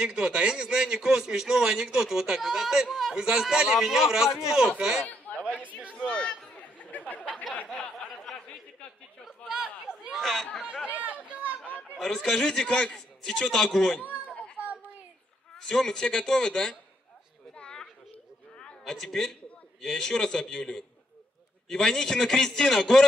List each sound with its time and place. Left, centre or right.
0.0 s a man's voice: centre
5.4 s speech: right
5.9 s run: centre
6.5 s chatter: left
8.3 s a sound: centre
9.5 s chatter: centre
10.1 s speech: centre
10.9 s chatter: right
12.0 s a man's voice: centre
15.5 s a man's voice: centre
17.6 s children playing: centre
18.6 s a sound: centre
19.9 s a man's voice: centre